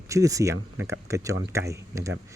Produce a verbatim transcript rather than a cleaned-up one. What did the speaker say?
ชื่อเสียงนะครับกระจรไกลนะครับ